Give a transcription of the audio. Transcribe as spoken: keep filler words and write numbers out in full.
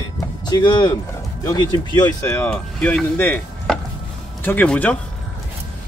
지금 여기 지금 비어 있어요. 비어 있는데 저게 뭐죠?